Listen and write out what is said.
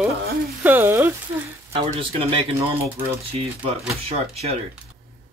Huh? Now we're just going to make a normal grilled cheese, but with sharp cheddar.